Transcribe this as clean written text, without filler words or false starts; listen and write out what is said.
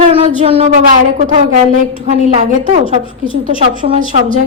বেরোনোর জন্য বা বাইরে কোথাও গেলে একটুখানি লাগে তো, সব কিছু তো সবসময় সব জায়গায়।